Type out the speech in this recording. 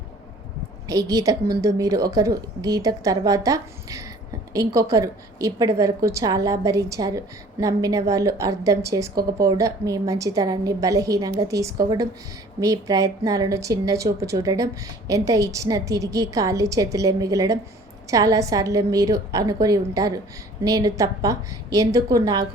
ఈ గీతకు ముందు మీరు ఒకరు, గీతకు తర్వాత ఇంకొకరు. ఇప్పటి వరకు చాలా భరించారు. నమ్మిన వాళ్ళు అర్థం చేసుకోకపోవడం, మీ మంచితనాన్ని బలహీనంగా తీసుకోవడం, మీ ప్రయత్నాలను చిన్న చూపు చూడడం, ఎంత ఇచ్చినా తిరిగి ఖాళీ చేతులే మిగలడం. చాలాసార్లు మీరు అనుకొని ఉంటారు, నేను తప్ప, ఎందుకు నాకు.